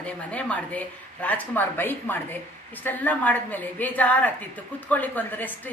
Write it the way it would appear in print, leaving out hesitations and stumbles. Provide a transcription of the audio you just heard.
ಮನೆ ಮಾಡಿದೆ, ರಾಜ್ಕುಮಾರ್ ಬೈಕ್ ಮಾಡಿದೆ. ಇಷ್ಟೆಲ್ಲ ಮಾಡಿದ್ಮೇಲೆ ಬೇಜಾರಾಗ್ತಿತ್ತು. ಕುತ್ಕೊಳ್ಳಿಕ್ಕೆ ಒಂದು ರೆಸ್ಟ್.